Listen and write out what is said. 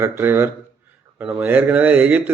Drug driver இப்போ நம்ம ஏற்கனவே எகிப்து.